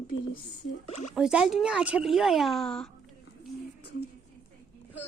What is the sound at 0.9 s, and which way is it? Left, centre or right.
Speech, left.